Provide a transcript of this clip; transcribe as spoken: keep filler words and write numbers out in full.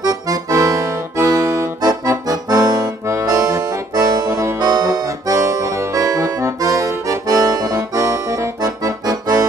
(no speech)